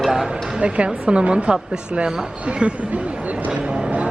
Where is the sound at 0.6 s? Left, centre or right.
Right.